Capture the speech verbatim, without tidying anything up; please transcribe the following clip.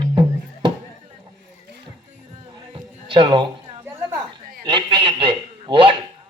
Chellam. Chellamma. லிப்பி lip one.